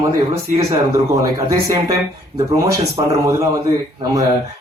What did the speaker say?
வந்து எவ்வளோ சீரியஸாக இருந்திருக்கும். லைக் அதே சேம் டைம் இந்த ப்ரொமோஷன்ஸ் பண்ணுற போதெல்லாம் வந்து நம்ம.